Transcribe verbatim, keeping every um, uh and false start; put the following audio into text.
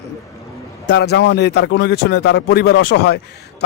তার জামা নেই, তার কোনো কিছু নেই, তার পরিবার অসহায়।